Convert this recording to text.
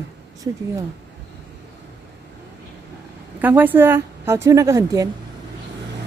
是这个，赶快吃啊！好吃那个很甜。